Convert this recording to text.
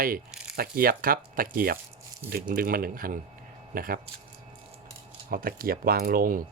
ตะเกียบครับตะเกียบดึงมาหนึ่งอัน นะครับ เอาตะเกียบวางลง